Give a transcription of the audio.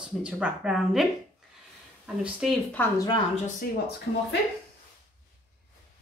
Something to wrap round him. And if Steve pans round, you'll see what's come off him.